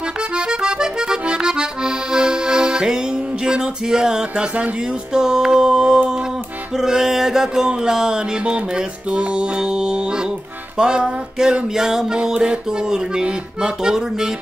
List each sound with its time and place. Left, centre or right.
0.5 s accordion: centre
3.4 s music: centre
5.1 s a sound: centre